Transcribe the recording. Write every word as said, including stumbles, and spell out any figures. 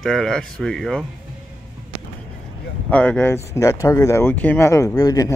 There, that's sweet, yo. Alright guys, that Target that we came out of really didn't have.